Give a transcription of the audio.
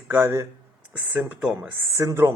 Цікаві симптоми. Синдром.